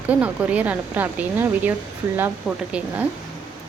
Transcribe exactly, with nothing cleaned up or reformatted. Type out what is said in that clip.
நான் கொரியர் அனுப்புகிறேன் அப்படின்னு வீடியோ ஃபுல்லாக போட்டிருக்கேங்க.